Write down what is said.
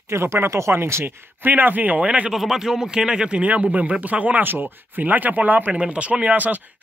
Και εδώ πέρα το έχω ανοίξει. Πήρα δύο, ένα για το δωμάτιό μου και ένα για τη νέα μου BMW που θα αγοράσω. Φιλάκια πολλά, περιμένω τα σχόλιά σας.